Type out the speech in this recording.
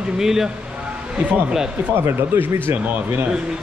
De milha e completo. E fala a verdade, 2019, né?